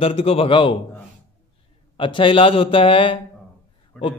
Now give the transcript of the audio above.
दर्द को भगाओ। अच्छा इलाज होता है। और।